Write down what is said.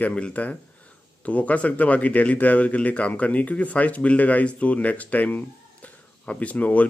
क्या मिलता है, तो वो कर सकते हैं। बाकी डेली ड्राइवर के लिए काम का नहीं, क्योंकि फास्ट बिल्ड है गाइस, तो नेक्स्ट टाइम आप इसमें और।